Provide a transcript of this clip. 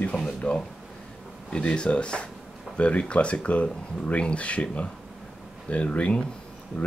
From the dog, it is a very classical ring shape. The ring.